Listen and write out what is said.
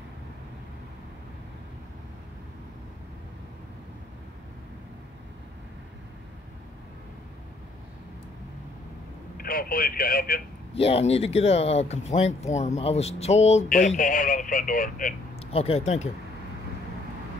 Call police, can I help you? Yeah, I need to get a complaint form. I was told by... Yeah, pull hard on the front door. And Okay, thank you.